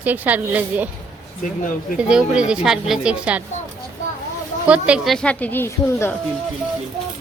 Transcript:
Check শার্টগুলো যে উপরে যে শার্টগুলো চেক শার্ট, প্রত্যেকটা শার্টই সুন্দর।